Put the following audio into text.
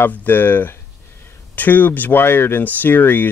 Have the tubes wired in series.